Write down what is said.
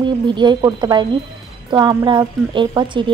ভিডিওই করতে পারিনি। তো আমরা এরপর।